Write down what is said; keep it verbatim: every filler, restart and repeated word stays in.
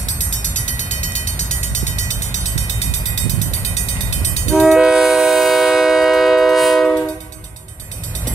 (no speech)